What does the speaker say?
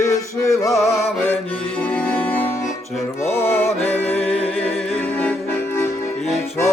Вишила мені червоними і.